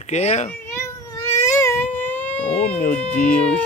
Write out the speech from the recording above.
Quer? Oh, meu Deus.